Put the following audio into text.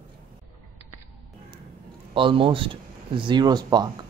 Almost zero spark.